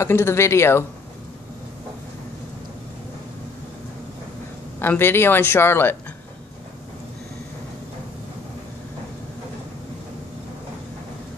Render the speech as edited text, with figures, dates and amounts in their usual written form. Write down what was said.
Talking to the video. I'm videoing Charlotte.